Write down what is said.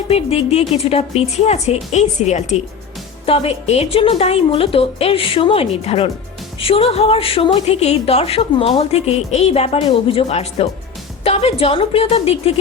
দিক দিয়ে কিছুটা পিছিয়ে আছে এই সিরিয়ালটি। তবে এর জন্য দায়ী মূলত এর সময় নির্ধারণ। শুরু হওয়ার সময় থেকেই দর্শক মহল থেকে এই ব্যাপারে অভিযোগ আসতো। তবে জনপ্রিয়তার দিক থেকে